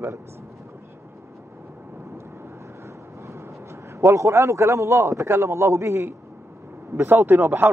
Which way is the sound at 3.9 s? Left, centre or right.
Right.